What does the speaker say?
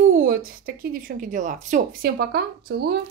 Вот, такие, девчонки, дела. Все, всем пока, целую.